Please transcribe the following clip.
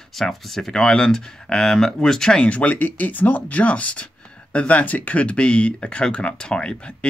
South Pacific island, was changed. Well, it's not just that it could be a coconut type.